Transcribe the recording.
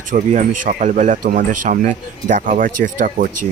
ছবি আমি সকালবেলা তোমাদের সামনে দেখাবার চেষ্টা করছি।